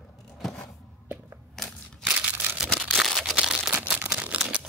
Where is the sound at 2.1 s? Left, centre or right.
Right.